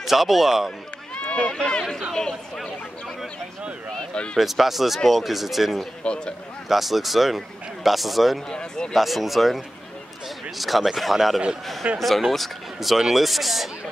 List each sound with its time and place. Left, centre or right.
0.0 s a man's voice: centre
1.1 s speech: left; by 3.2 s centre
4.1 s speech: left
4.4 s a man's voice: centre
6.0 s speech: left
6.7 s a man's voice: centre
8.5 s speech: left
8.9 s a man's voice: centre